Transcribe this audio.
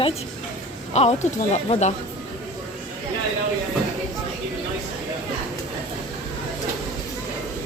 А, отут вона вода.